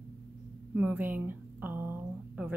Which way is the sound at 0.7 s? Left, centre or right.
Centre.